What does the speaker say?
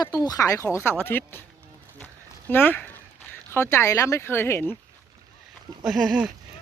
ตู้ขายของเสาร์อาทิตย์ นะ เข้าใจแล้วไม่เคยเห็น